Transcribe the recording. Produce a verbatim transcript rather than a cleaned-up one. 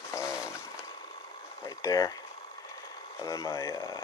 Um, right there. And then my uh,